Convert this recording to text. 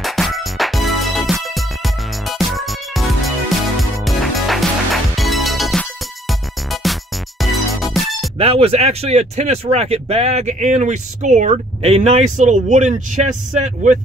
That was actually a tennis racket bag, and we scored a nice little wooden chess set with